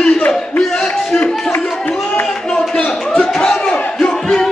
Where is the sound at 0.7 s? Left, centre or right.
Centre.